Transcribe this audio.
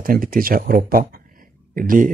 باتجاه أوروبا.